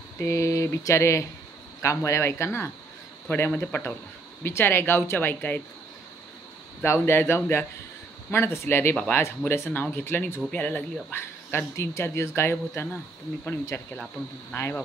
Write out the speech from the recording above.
ते बिचारे कामवाल्या बायकांना थोड्यामध्ये पटवलं. बिचाऱ्या गावच्या बायका आहेत, जाऊन द्या जाऊन द्या म्हणत असेल. अरे बाबा, झामुऱ्याचं नाव घेतलं आणि झोप यायला लागली बाबा, कारण 3-4 दिवस गायब होता ना. तर मी पण विचार केला आपण नाही बाबा.